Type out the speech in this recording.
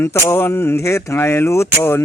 ต้นเฮ็ดให้รู้ตน